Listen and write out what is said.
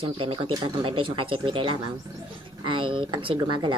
Siyempre, may konti pa itong vibration kahit sa Twitter lamang, ay pag siya gumagalaw,